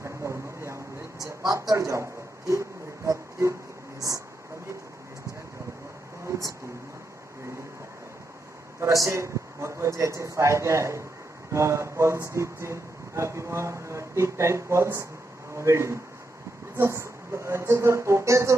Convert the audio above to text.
थंड होणं, यामुळे पातळ जॉबवर, thin metal, thin thickness, कमी थिकनेसच्या जॉबवर पल्स टिगनं वेल्डिंग करता येते. तर असे महत्त्वाचे याचे फायदे आहेत पल्स टिगचे किंवा TIG type pulse welding. याचं जर तोट्याचं.